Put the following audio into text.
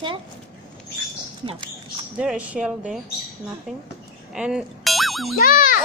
No. There is shell there. Nothing. And No.